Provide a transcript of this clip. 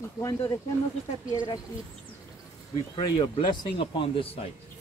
Y cuando dejemos esta piedra aquí, we pray your blessing upon this site.